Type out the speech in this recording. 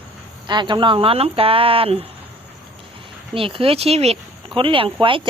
อ้ายกับน้องนอนนำกัน นี่คือชีวิตคนเลี้ยงควายจ